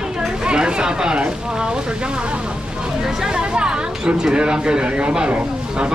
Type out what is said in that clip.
来300来。剩一个人加两羊肉炉，300。